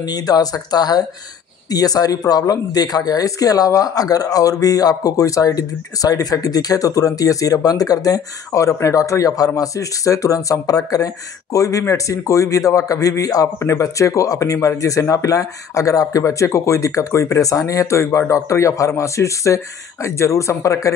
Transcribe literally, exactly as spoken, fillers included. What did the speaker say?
नींद आ सकता है। ये सारी प्रॉब्लम देखा गया। इसके अलावा अगर और भी आपको कोई side side effect दिखे तो तुरंत ये सिरप बंद कर दें और अपने डॉक्टर या फार्मासिस्ट से तुरंत संपर्क करें। कोई भी मेडिसिन, कोई भी दवा कभी भी आप अपने बच्चे को अपनी मर्जी से ना पिलाएं। अगर आपके बच्चे को कोई दिक्कत, कोई परेशानी है तो एक बार डॉक्टर या फार्मासिस्ट से ज़रूर संपर्क करें।